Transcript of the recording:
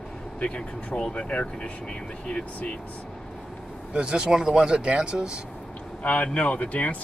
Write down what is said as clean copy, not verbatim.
They can control the air conditioning, the heated seats. Is this one of the ones that dances? No, the dance.